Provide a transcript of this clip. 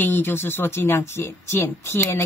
议就是说尽量剪贴那。